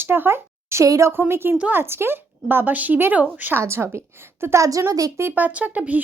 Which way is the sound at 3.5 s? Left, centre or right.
Right.